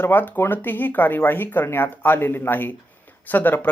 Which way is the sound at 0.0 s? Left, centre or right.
Left.